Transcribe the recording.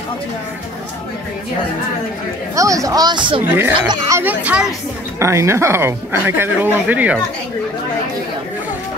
That was awesome. Yeah. I met Tyrus now. I know. And I got it all on video.